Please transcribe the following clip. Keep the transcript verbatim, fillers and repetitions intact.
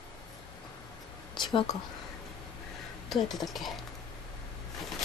違うか。どうやってたっけ。